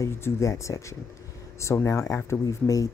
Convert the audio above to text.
You do that section. So now after we've made